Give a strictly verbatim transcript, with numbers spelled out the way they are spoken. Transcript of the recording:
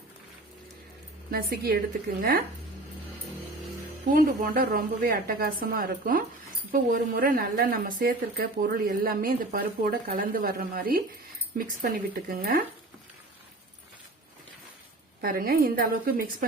நசுக்கி எடுத்துக்குங்க. பூண்டு போண்டா ரொம்பவே அட்டகாசமா இருக்கும். இப்போ ஒரு முறை நல்லா நம்ம சேர்த்திருக்க பொருள் எல்லாமே இந்த பருப்போட கலந்து வர்ற மாதிரி மிக்ஸ் பண்ணி விட்டுக்குங்க. பாருங்க, இந்த அளவுக்கு மிக்ஸ்.